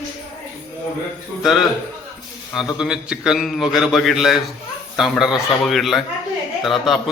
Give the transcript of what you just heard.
तर आता तुम्ही चिकन वगैरे बघितलंय, तांबडा रस्सा बघितलाय, तर आता आपण.